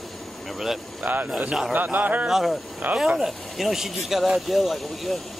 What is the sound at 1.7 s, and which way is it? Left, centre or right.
Speech, right.